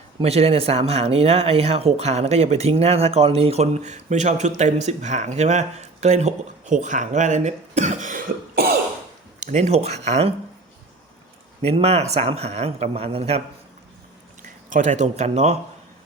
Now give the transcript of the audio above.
ไม่ใช่เล่นแต่3หางนี้นะไอ้หกหางนะก็อย่าไปทิ้งนะถ้ากรณีคนไม่ชอบชุดเต็ม10หางใช่ไหมก็เล่นหกหางก็ได้เน้น6หาง เน้นมาก3หางประมาณนั้นครับ เข้าใจตรงกันเนาะ